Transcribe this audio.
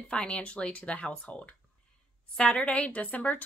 Financially to the household. Saturday, December